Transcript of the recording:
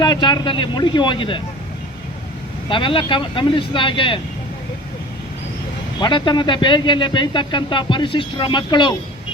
ಭ್ರಷ್ಟಾಚಾರದಲ್ಲಿ ಮುಳುಗಿ ಹೋಗಿದೆ. ತಾವೆಲ್ಲ ಗಮನಿಸಿದ ಹಾಗೆ ಬಡತನದ ಬೇಗೆಯಲ್ಲಿ ಬೇಯ್ತಕ್ಕಂಥ ಪರಿಶಿಷ್ಟರ ಮಕ್ಕಳು.